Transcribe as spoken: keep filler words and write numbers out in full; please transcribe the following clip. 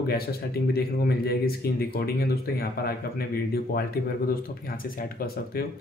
Gas setting भी देखने को मिल जाएगी, स्क्रीन रिकॉर्डिंग है दोस्तों, यहाँ पर आके अपने वीडियो क्वालिटी वगैरह को दोस्तों आप यहाँ से सेट कर सकते हो।